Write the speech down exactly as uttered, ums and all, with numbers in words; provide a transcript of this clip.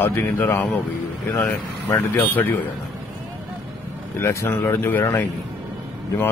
رات دی نیندر حرام ہو گئی۔ ایہناں نے منٹ دی اپسیٹ ہی ہو جانا، الیکشن لڑن جوگے رہنا ہی نہیں۔